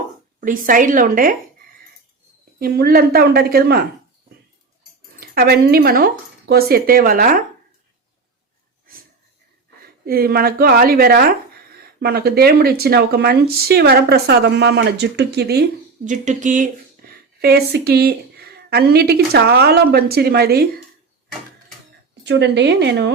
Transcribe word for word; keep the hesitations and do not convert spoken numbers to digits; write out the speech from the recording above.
ఇప్పుడు ఈ సైడ్లో ఉండే ఈ ముళ్ళంతా ఉండదు కదమ్మా, అవన్నీ మనం కోసి ఎత్తేవాలా. ఇది మనకు ఆలివెరా మనకు దేవుడు ఇచ్చిన ఒక మంచి వరప్రసాదమ్మ. మన జుట్టుకి, ఇది జుట్టుకి, ఫేస్కి, అన్నిటికీ చాలా మంచిది మాది. చూడండి, నేను.